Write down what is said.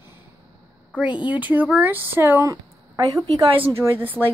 Great YouTubers. So I hope you guys enjoyed this LEGO.